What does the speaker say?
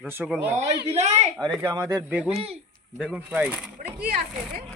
রসগোল্লা। আর এই যে আমাদের বেগুন, বেগুন ফ্রাই। ওটা কি আছে?